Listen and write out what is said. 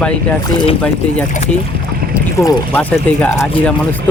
বাড়িটা আছে, এই বাড়িতে যাচ্ছি। কী করবো, বাসা থেকে আজিরা মানুষ তো।